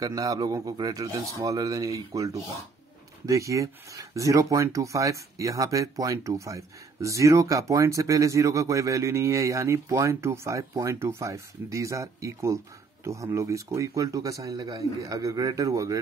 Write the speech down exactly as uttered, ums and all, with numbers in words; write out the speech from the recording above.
करना है आप लोगों को greater than, smaller than, equal to का। देखिए zero point two five, यहाँ पे point two five, zero का पॉइंट से पहले जीरो का कोई वैल्यू नहीं है, यानी point two five, point two five, these are equal, तो हम लोग इसको इक्वल टू का साइन लगाएंगे। अगर ग्रेटर हुआ, ग्रेटर।